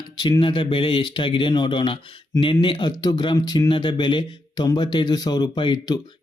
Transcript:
ಚಿನ್ನದ ಬೆಲೆ ಎಷ್ಟಾಗಿದೆ ನೋಡೋಣ. ನಿನ್ನೆ 10 ಗ್ರಾಂ ಚಿನ್ನದ ಬೆಲೆ 95,000 ರೂಪಾಯಿ ಇತ್ತು.